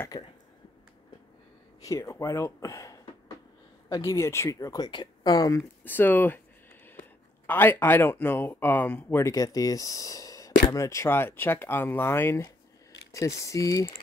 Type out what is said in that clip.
Here, why don't I'll give you a treat real quick. So I don't know where to get these. I'm gonna check online to see.